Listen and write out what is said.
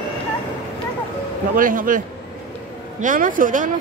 Nggak boleh, nggak boleh. Jangan masuk, jangan masuk.